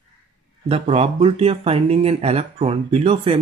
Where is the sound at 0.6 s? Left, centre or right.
Centre.